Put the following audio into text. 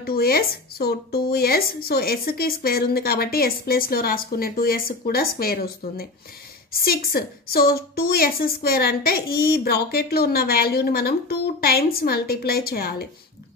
2s, so 2s, so ఎస్కి square ఉంది కాబట్టి yes ప్లేస్లో రాసుకునే 2s కూడా స్క్వేర్ వస్తుంది. 6, so 2s square అంటే ఈ బ్రాకెట్లో ఉన్న వాల్యూని మనం 2 టైమ్స్ మల్టిప్లై చేయాలి.